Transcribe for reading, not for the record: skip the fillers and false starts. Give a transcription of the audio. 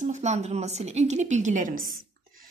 Sınıflandırılması ile ilgili bilgilerimiz.